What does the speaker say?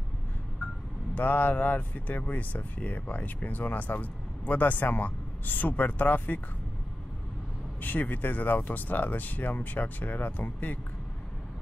Dar ar fi trebuit să fie aici, prin zona asta. Vă dați seama, super trafic și viteză de autostradă și am și accelerat un pic.